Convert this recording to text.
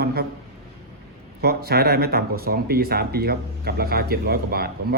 ครับ เพราะใช้ได้ไม่ต่ำกว่า 2 ปี 3 ปีครับ กับราคา 700 กว่าบาทผมว่า